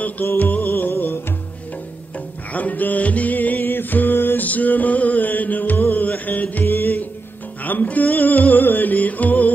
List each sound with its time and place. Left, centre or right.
0.0 s music: left
2.5 s music: left
4.5 s music: left
6.6 s music: left